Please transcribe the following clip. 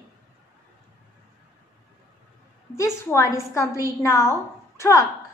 This word is complete now. Truck.